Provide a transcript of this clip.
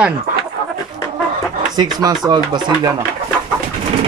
6 months old Brazilian, no?